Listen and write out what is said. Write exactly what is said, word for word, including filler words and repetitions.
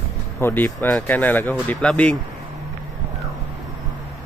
Hồ điệp, à, cây này là cái hồ điệp lá biên.